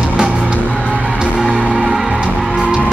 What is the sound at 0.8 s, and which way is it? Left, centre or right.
Music, right.